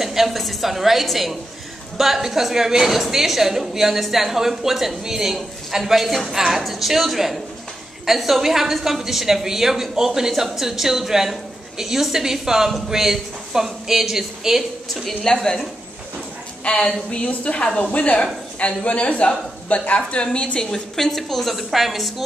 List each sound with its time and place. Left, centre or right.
0.0 s a woman's voice: centre
15.3 s a woman's voice: centre
16.6 s a woman's voice: left
20.7 s a woman's voice: centre